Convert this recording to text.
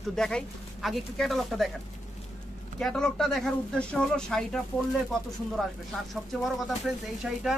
একটু দেখাই, আগে একটু ক্যাটালগটা দেখান। ক্যাটালগটা দেখার উদ্দেশ্য হলো শাড়িটা পরলে কত সুন্দর আসবে। আর সবচেয়ে বড় কথা ফ্রেন্ডস, এই শাড়িটার